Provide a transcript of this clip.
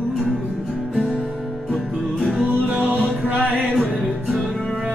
But the little dog cried when it turned around.